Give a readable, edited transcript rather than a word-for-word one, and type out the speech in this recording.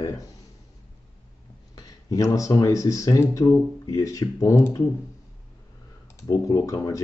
Em relação a esse centro e este ponto, vou colocar uma